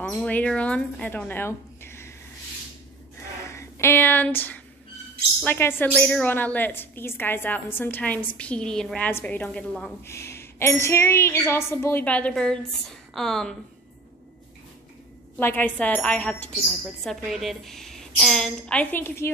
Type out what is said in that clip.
Later on, I don't know. And like I said, later on I let these guys out, and sometimes Peety and Raspberry don't get along. And Cherry is also bullied by the birds. Like I said, I have to keep my birds separated. And I think if you